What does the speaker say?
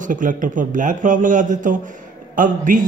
उसको कलेक्टर पर black probe लगा देता हूँ। अब भी।